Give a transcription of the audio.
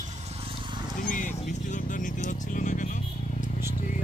তুমি মিষ্টি জর্দা নিতে যাচ্ছিল না কেন? মিষ্টি।